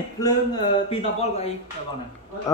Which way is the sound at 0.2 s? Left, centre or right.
Centre.